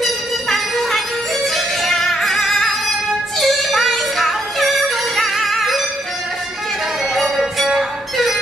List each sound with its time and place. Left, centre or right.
0.0 s music: centre
7.2 s music: centre